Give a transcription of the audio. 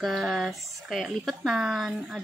Bekas kayak lipetan.